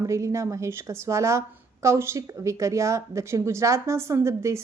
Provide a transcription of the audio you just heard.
અમરેલીના મહેશ કસવાલા, કૌશિક વેકરિયા, દક્ષિણ ગુજરાતના સંદીપ દેસાઈ.